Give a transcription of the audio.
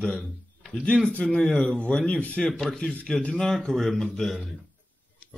Единственные, они все практически одинаковые модели.